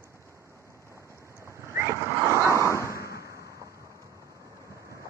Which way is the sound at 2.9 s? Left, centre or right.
Right.